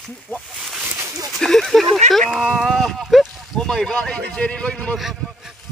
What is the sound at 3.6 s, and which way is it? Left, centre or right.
Speech, centre.